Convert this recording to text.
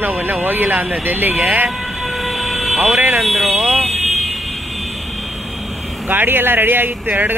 ನಾವು ಇನ್ನೂ ಹೋಗಿಲ್ಲ ಅಂದರೆ ಡೆಲ್ಲಿಗೆ. ಅವರೇನಂದರು, ಗಾಡಿ ಎಲ್ಲ ರೆಡಿ ಆಗಿತ್ತು, 2.